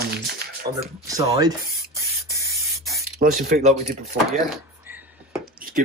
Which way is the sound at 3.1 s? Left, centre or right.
Right.